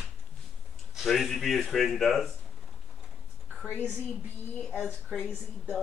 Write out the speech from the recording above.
Crazy be as crazy does? Crazy be as crazy does.